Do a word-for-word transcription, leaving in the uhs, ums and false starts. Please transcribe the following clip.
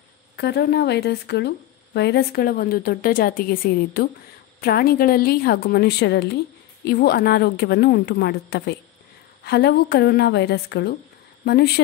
Corona ವೈರಸ್ಗಳು ವೈರಸ್ಗಳ ಒಂದು ದೊಡ್ಡ ಜಾತಿಗೆ ಸೇರಿದ್ದು, ಪ್ರಾಣಿಗಳಲ್ಲಿ ಹಾಗೂ ಮನುಷ್ಯರಲ್ಲಿ ಇವು ಅನಾರೋಗ್ಯವನ್ನು ಉಂಟುಮಾಡುತ್ತವೆ. ಹಲವು ಕರೋನಾ ವೈರಸ್ಗಳು ಮನುಷ್ಯ.